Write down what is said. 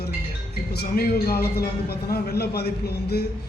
இப்போ சமீப காலத்தில் வந்து பார்த்தோன்னா வெள்ள பாதிப்பில் வந்து.